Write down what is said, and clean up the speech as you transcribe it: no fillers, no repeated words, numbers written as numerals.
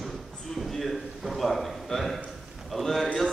Судді хабарники, так? Але я